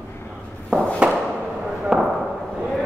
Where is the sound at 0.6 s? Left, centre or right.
Centre.